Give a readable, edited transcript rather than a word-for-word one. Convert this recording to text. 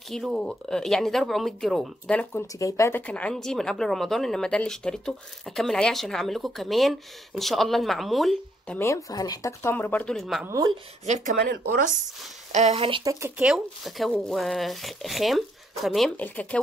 كيلو، يعني ده 400 جرام. ده أنا كنت جايباه، ده كان عندي من قبل رمضان، إنما ده اللي اشتريته أكمل عليه عشان هعمل لكم كمان ان شاء الله المعمول. تمام. فهنحتاج تمر برضو للمعمول، غير كمان القرص. هنحتاج كاكاو خام. تمام. الكاكاو.